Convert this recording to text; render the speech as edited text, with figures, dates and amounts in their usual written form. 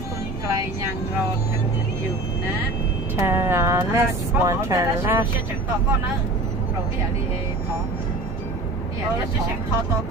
คนไกลยังรอเธออยู่นะ Turn on this one, turn left. Rồi cái gì đi khó.